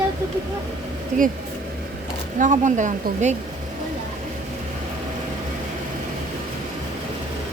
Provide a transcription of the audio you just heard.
Tubig mo. Sige. Wala ka bang dalang tubig? Wala.